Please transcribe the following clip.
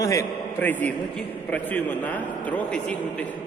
Ноги призігнуті, працюємо на трохи зігнутих.